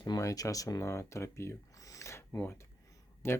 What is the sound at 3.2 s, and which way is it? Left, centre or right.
Speech, left.